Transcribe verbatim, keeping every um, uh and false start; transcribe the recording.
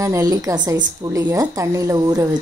நெல்லிக்காய் சைஸ் புளியை தண்ணியில் ஊற வச்சு.